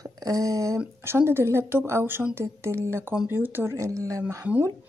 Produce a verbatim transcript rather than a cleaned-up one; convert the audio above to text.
آه شنطة اللابتوب أو شنطة الكمبيوتر المحمول.